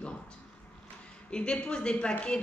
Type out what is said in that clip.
Il dépose des paquets.